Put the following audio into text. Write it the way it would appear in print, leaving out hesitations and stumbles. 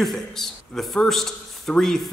Two things. The first three